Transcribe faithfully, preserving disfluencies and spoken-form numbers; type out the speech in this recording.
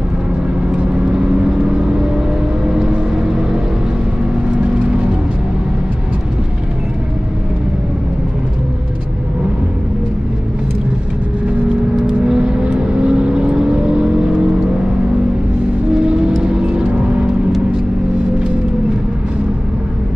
(no speech)